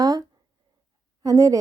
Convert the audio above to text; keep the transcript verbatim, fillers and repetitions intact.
하늘에.